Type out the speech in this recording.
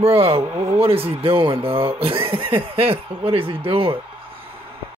Bro, what is he doing, dog? What is he doing?